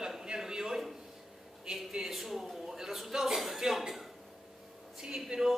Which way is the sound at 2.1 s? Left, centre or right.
Centre.